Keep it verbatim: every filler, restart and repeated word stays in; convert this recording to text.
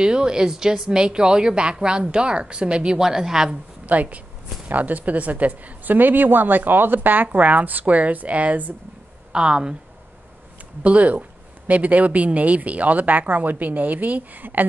Do is just make all your background dark. So maybe you want to have like, I'll just put this like this. So maybe you want like all the background squares as um, blue. Maybe they would be navy. All the background would be navy. And